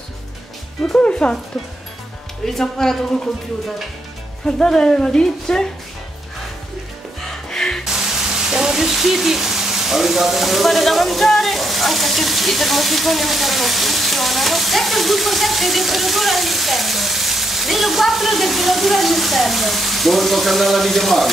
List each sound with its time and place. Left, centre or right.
0.9 s speech: centre
2.4 s speech: centre
4.5 s speech: centre
7.4 s music: centre
7.8 s speech: centre